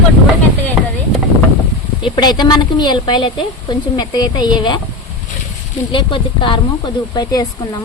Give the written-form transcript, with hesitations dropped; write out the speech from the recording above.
పొట్టు కూడా మెత్తగా అవుతుంది. ఇప్పుడైతే మనకి మీ ఎల్లిపాయలు అయితే కొంచెం మెత్తగా అయితే అయ్యేవే. దీంట్లో కొద్ది కారము కొద్ది ఉప్పు అయితే వేసుకుందాము.